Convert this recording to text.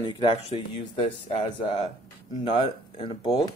You could actually use this as a nut and a bolt.